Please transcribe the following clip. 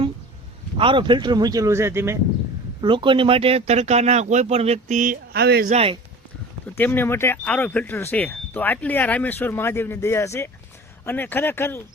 આરો filter મૂકેલું છે. તમે લોકોની માટે તડકાના કોઈ પણ વ્યક્તિ આવે જાય તો તેમને માટે આરો ફિલ્ટર છે. તો આટલી આ રામેશ્વર મહાદેવની દયા છે અને ખરેખર.